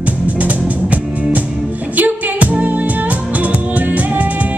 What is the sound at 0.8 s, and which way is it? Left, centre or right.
Music, centre.